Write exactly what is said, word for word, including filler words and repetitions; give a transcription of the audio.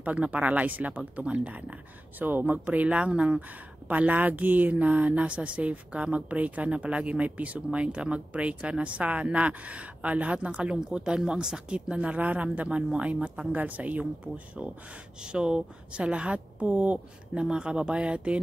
Pag na-paralyze sila pag tumanda na. So, magpray lang ng palagi na nasa safe ka, magpray ka na palagi may peace of mind ka, magpray ka na sana uh, lahat ng kalungkutan mo, ang sakit na nararamdaman mo ay matanggal sa iyong puso. So, sa lahat po ng mga kababayan natin,